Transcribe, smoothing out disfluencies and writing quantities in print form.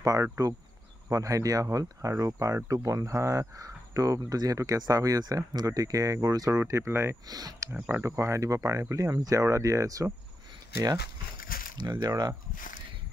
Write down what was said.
পাৰটো বন্ধাই দিয়া হ'ল আৰু পাৰটো বন্ধাটো যিহেতু কেঁচা হৈ আছে, গতিকে গৰু চৰু উঠি পেলাই পাৰটো খহাই দিব পাৰে বুলি আমি জেওৰা দিয়াই আছোঁ। এয়া জেওৰা।